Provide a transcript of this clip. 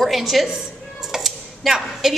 Inches. Now, if